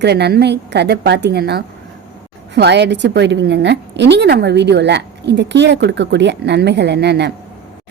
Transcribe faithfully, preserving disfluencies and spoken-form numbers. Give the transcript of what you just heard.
நன்மை கதை பார்த்தீங்கன்னா வாயடிச்சு போயிடுவீங்கங்க. இன்னைக்கு நம்ம வீடியோவில் இந்த கீரை கொடுக்கக்கூடிய நன்மைகள் என்னென்ன?